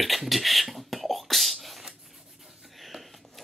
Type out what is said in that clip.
Condition box.